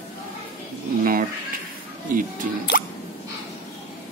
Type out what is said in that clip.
Not eating.